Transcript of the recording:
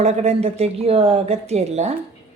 ಒಳಗಡೆಯಿಂದ ತೆಗೆಯುವ ಅಗತ್ಯ ಇಲ್ಲ.